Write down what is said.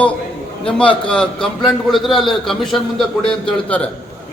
ನಿಮ್ಮ ಕಂಪ್ಲೇಂಟ್ಗಳಿದ್ರೆ ಅಲ್ಲಿ ಕಮಿಷನ್ ಮುಂದೆ ಕೊಡಿ ಅಂತ ಹೇಳ್ತಾರೆ.